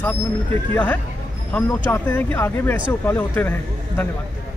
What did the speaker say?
साथ में मिलकर किया है। हम लोग चाहते हैं कि आगे भी ऐसे उपाले होते रहें। धन्यवाद।